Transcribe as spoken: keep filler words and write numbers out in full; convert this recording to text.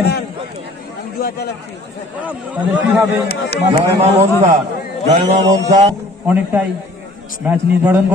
তাদের কিভাবে জয় মা মনসা, জয় মা মনসা। অনেকটাই ম্যাচ নির্ধারণ।